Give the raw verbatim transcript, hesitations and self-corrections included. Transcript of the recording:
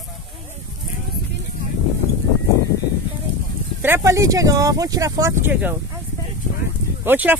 Trepa ali, Diegão. Ó, vamos tirar foto, Diegão. Vamos tirar.